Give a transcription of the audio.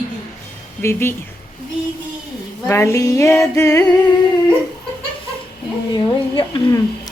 விதி வலியது. ஐயோ ஐயோ.